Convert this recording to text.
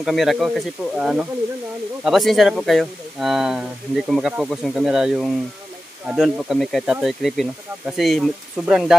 Kamera ko kasi po ano, pasensya na po kayo. Hindi ko makapokus yung kamera yung doon po kami kay Tatay Creepy, no? Kasi sobrang